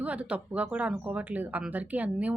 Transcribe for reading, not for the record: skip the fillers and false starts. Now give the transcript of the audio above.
అది తప్పుగా కూడా అనుకోవట్లేదు. అందరికీ అన్నీ.